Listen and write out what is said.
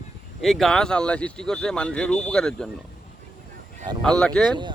এই গাছ আল্লাহ সৃষ্টি করছে মানুষের উপকারের জন্য। আল্লাহকে।